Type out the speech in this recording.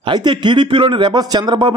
అయితే టీడీపీలోని రెబల్స్ చంద్రబాబు.